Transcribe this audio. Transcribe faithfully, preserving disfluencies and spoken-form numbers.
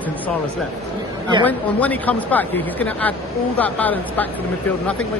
Since Sarah's left. And Yeah. when, and when he comes back, he's going to add all that balance back to the midfield. And I think we're